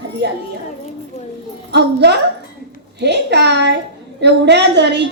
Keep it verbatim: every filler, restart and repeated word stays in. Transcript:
खाली आली. अगं, हे काय एवढ्या जरी.